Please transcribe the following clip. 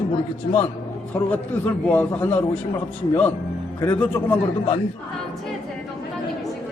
모르겠지만 서로가 뜻을 모아서 하나로 힘을 합치면 그래도 조그만 거라도 최재덕 소장님이시고요.